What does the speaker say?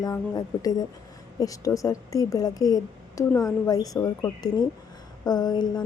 ಹಂಗಾಗ್ಬಿಟ್ಟಿದೆ. ಎಷ್ಟೋ ಸರ್ತಿ ಬೆಳಗ್ಗೆ ಎದ್ದು ನಾನು ವಾಯ್ಸ್ ಓವರ್ ಕೊಡ್ತೀನಿ, ಇಲ್ಲ.